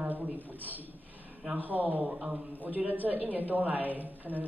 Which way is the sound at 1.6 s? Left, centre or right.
Right.